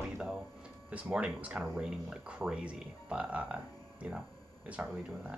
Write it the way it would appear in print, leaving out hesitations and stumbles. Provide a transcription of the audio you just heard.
Though. This morning it was kind of raining like crazy, but you know, it's not really doing that.